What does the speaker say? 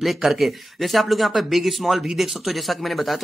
Play करके। जैसे आप लोग यहाँ पे बिग स्मॉल भी देख सकते हो, जैसा कि मैंने बताया।